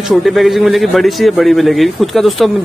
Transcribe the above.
छोटी पैकेजिंग मिलेगी, बड़ी चाहिए बड़ी मिलेगी। खुद का दोस्तों।